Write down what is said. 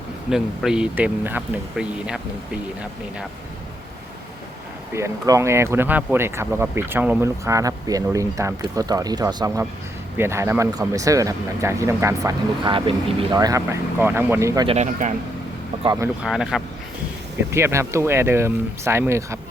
1 ปีเต็มนะครับ1ปีนะครับ1ปีนะครับนี่นะครับ เปลี่ยนกรองแอร์คุณภาพโปรเทคครับแล้วก็ปิดช่องลมให้ลูกค้าครับเปลี่ยน O-ring ตามจุดข้อต่อที่ถอดซ่อมครับเปลี่ยนถ่ายน้ำมันคอมเพรสเซอร์นะครับหลังจากที่ทำการฝัดให้ลูกค้าเป็น PB 100ครับก็ทั้งหมดนี้ก็จะได้ทำการประกอบให้ลูกค้านะครับ เปรียบเทียบนะครับตู้แอร์เดิมซ้ายมือครับ